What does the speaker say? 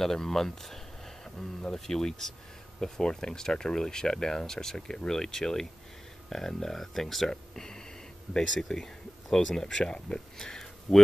Another month, another few weeks before things start to really shut down, starts to get really chilly, and things start basically closing up shop. But